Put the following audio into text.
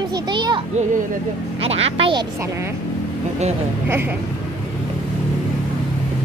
Situ yuk. Yuk, yuk, lihat yuk. Ada apa ya di sana?